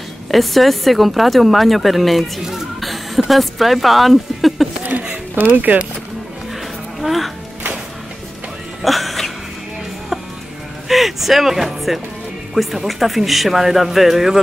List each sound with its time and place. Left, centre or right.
0.3 s speech: centre
5.3 s speech: right
7.0 s speech: centre
8.8 s music: centre
10.9 s speech: centre